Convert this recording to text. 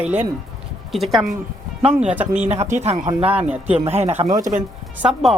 เล่นกิจกรรมนอกเหนือจากนี้นะครับที่ทาง Honda เนี่ยเตรียมไว้ให้นะครับ ไม่ว่าจะเป็น SUP board.